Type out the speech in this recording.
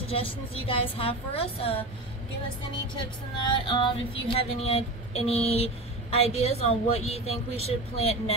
Suggestions you guys have for us, give us any tips on that. If you have any ideas on what you think we should plant next.